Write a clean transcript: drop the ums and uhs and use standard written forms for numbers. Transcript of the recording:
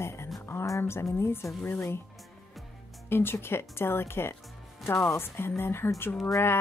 And the arms. I mean, these are really intricate, delicate dolls. And then her dress.